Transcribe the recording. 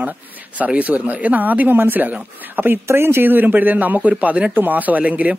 Service വരുന്നത് എന്ന് ആദ്യമേ മനസ്സിലാക്കണം. അപ്പൊ ഇത്രയും ചെയ്തു വരുമ്പോഴത്തേനും നമുക്കൊരു 18 മാസം അല്ലെങ്കിൽ